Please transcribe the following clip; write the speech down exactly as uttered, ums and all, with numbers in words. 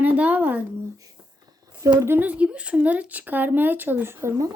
Daha varmış. Gördüğünüz gibi şunları çıkarmaya çalışıyorum ama.